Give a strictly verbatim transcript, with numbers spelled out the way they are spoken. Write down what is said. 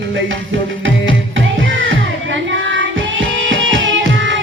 இல்லை சொன்னேன். தன்னானே.